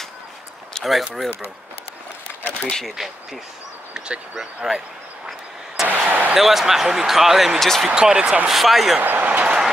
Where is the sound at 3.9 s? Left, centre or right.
Right.